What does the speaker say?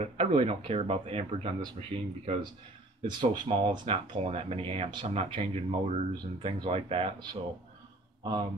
I really don't care about the amperage on this machine because it's so small, it's not pulling that many amps. I'm not changing motors and things like that. So.